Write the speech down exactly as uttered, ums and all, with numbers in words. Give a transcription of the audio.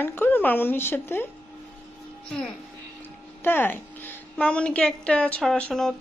গান করো মামুনির সাথে? হ্যাঁ। তাই? মামুনিকে একটা ছড়া শোনাও।